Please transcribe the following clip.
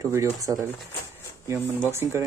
Video के साथ अभी ये हम अनबॉक्सिंग करें।